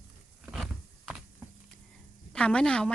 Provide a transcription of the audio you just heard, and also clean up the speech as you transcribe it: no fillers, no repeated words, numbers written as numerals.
ถามว่าหนาวไหม